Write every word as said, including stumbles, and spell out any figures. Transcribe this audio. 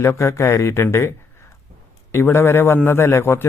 ഒക്കെ കയറിയിട്ടുണ്ട്. ഇവിടെ വരെ വന്നതല്ലേ, കുറച്ച്.